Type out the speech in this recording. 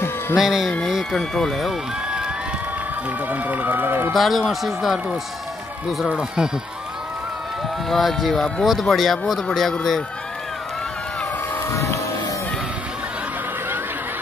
नहीं नहीं नहीं, कंट्रोल है वो। तो कंट्रोल कर लगा। उतार दो वहाँ से, उतार दो बस, दूसरा। वाह जी वाह, बहुत बढ़िया, बहुत बढ़िया गुरुदेव।